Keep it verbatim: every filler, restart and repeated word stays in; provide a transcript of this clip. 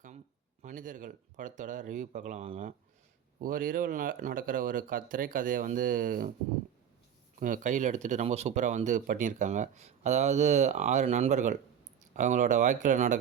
Come மனிதர்கள் படத்தோட review பார்க்கலாம் வாங்க. ஒரு இரவில் ந நடக்கிற ஒரு க திரைக்கதையை வந்து கையில் எடுத்துகிட்டு ரொம்ப சூப்பராக வந்து பண்ணியிருக்காங்க. அதாவது ஆறு நண்பர்கள் அவங்களோட வாழ்க்கையில் நடக்கிற.